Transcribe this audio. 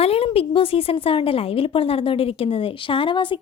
Malayalam big boss season 7 ലൈവിൽ ഇപ്പോൾ നടന്നുകൊണ്ടിരിക്കുന്നത് ഷാനവാസ്.